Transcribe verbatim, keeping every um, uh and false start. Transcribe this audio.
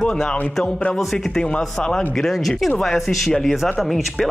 Então, para você que tem uma sala grande e não vai assistir ali exatamente pela